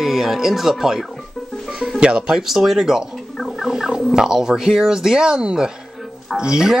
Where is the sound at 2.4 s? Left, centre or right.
Centre.